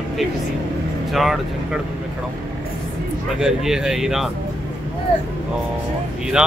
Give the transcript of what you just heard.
के किसी झाड़ झंकड़ में मैं खड़ा हूँ, मगर ये है ईरान और ईरान।